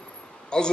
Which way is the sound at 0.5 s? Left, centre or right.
Left.